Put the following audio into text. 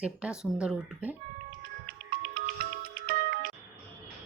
শেপটা সুন্দর উঠবে।